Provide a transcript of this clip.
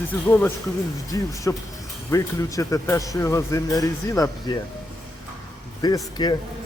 Сезоночку він вдів, щоб виключити те, що його зимня резина б'є. Диски.